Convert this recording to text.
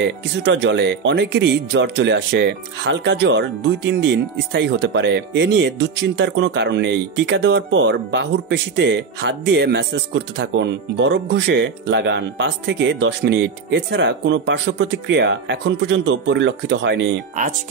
কিছুটা জ্বলে, অনেকেরই জ্বর চলে আসে। হালকা জ্বর 2-3 দিন স্থায়ী হতে পারে। এ নিয়ে দুশ্চিন্তার কোনো কারণ নেই। টিকা দেওয়ার পর বাহুর পেশিতে হাত দিয়ে ম্যাসেজ করতে থাকুন, বরফ ঘষে লাগান 5 থেকে 10 মিনিট। এছাড়া কোনো পার্শ্ব প্রতিক্রিয়া এখন পর্যন্ত পরিলক্ষিত হয়নি। আজকে।